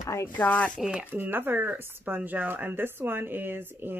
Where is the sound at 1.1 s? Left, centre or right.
Right.